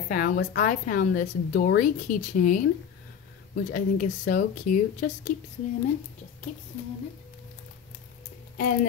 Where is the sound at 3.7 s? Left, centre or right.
Left.